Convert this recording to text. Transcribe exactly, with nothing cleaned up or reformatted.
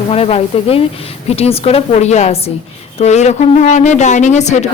বাড়িতে গিয়ে ফিটিংস করে পরিয়ে আসি। তো এইরকম ধরনের ডাইনিংয়ের সেট।